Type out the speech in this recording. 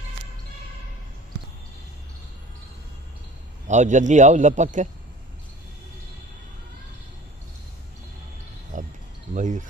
आओ जल्दी आओ लपक के। अब मयूर।